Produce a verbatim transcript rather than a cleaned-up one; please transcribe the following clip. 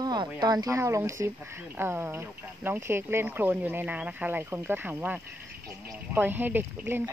ตอนที่เราลงคลิปเอ่อน้องเค้กเล่นโคลนอยู่ในนานะคะ หลายคนก็ถามว่า ปล่อยให้เด็กเล่น